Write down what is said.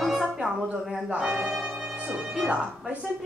Non sappiamo dove andare. Su, di là, vai sempre.